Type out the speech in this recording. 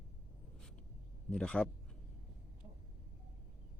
นี่แหละครับ